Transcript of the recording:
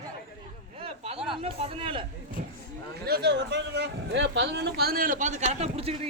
11 17. 11 17 பார்த்து கரெக்டாக பிடிச்சிக்கிட்டு.